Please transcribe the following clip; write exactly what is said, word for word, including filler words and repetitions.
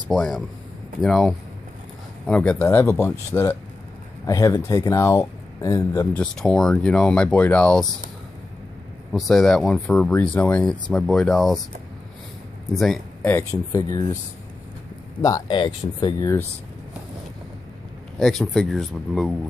Display them. You know, I don't get that. I have a bunch that I haven't taken out, and I'm just torn. You know, my boy dolls. We'll say that one for Breeze No Ain'ts, my boy dolls. These ain't action figures. Not action figures. Action figures would move.